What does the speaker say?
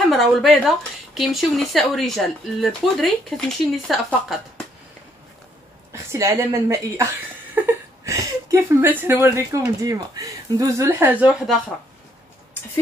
الحمراء والبيضاء كيمشيو نساء ورجال، ال poudré كتمشي النساء فقط. أختي العلامة المائية كيف ما تنوريكم ديما. ندوزو لحاجة واحدة أخرى.